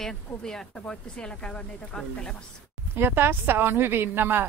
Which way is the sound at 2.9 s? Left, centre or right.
Right.